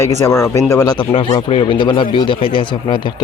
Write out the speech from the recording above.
গেছে আবার রবীন্দ্রমেলাত। আপনারা পুরোপুরি রবীন্দ্রমেলার ভিউ দেখাইতে আছে, আপনারা দেখতে।